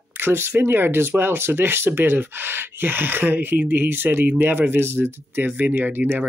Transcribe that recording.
Cliff's Vineyard as well. So there's a bit of, yeah, he said he never visited the vineyard. He never